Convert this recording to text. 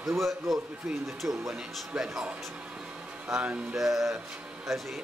The work goes between the two when it's red hot, and as